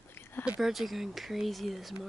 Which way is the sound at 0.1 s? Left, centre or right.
Left.